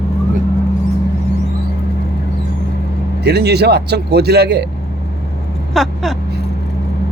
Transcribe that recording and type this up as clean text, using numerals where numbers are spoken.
తెలియని చూసావా, అచ్చం కోతిలాగే.